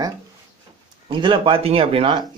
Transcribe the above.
இதில் பார்த்தீங்க அப்படின்னா